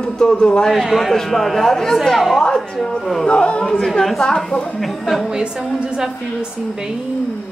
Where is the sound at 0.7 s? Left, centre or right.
Centre.